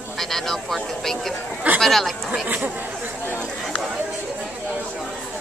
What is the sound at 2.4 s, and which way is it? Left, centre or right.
Speech, right.